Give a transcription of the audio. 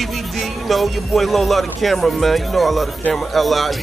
DVD, you know, your boy Low love the camera, man. You know I love the camera, L.I.